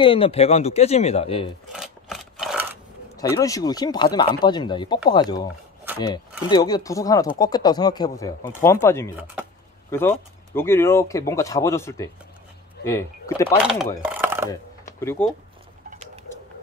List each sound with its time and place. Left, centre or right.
0.0 s speech: centre
1.7 s a sound: centre
3.2 s speech: centre
13.6 s chopping: centre
14.0 s a sound: centre
15.0 s speech: centre